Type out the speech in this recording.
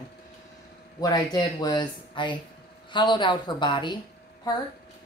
What I did was I hollowed out her body part.